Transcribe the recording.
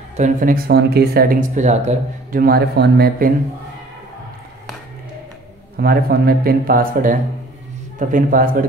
तो Infinix phone की settings पे जाकर जो हमारे फ़ोन में पिन पासवर्ड है, तो पिन पासवर्ड।